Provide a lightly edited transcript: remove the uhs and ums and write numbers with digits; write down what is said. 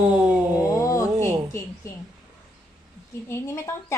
เก่งเก่งเก่ง กินเองนี่ไม่ต้องจับ